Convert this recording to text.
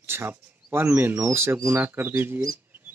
56 में 9 से गुना कर दीजिए।